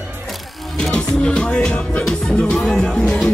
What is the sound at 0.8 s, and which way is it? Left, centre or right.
Music, centre.